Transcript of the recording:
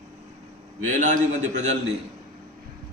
వేలాది మంది ప్రజల్ని.